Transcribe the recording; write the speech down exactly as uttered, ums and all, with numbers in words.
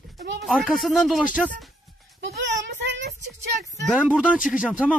Baba, Arkasından dolaşacağız. Baba ama sen nasıl çıkacaksın? Ben buradan çıkacağım, tamam.